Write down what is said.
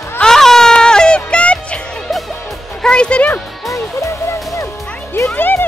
Oh, he got you. Hurry, sit down. Hurry, sit down, sit down, sit down. You did